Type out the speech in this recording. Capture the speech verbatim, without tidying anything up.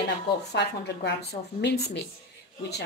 And I've got five hundred grams of mincemeat, which